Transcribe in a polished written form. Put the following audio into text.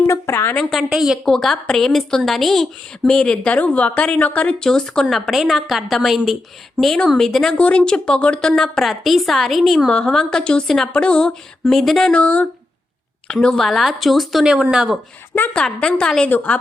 నిన్ను ప్రాణం కంటే ఎక్కువగా ప్రేమిస్తుందని మీరిద్దరూ ఒకరినొకరు చూసుకున్నప్పుడే నాకు అర్థమైంది. నేను మిథున గురించి పొగుడుతున్న ప్రతిసారి నీ మొహవంక చూసినప్పుడు మిథునను నువ్వు అలా చూస్తూనే ఉన్నావు. నాకు అర్థం కాలేదు.